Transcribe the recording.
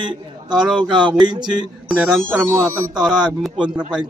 తాలూకా వహించి నిరంతరము అతని పొందిన.